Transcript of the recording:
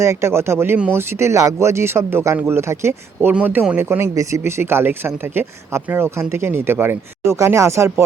একটা কথা বলি, মসজিদের লাগোয়া যেসব দোকানগুলো থাকে ওর মধ্যে অনেক অনেক বেশি বেশি কালেকশান থাকে, আপনারা ওখান থেকে নিতে পারেন। দোকানে আসার পর।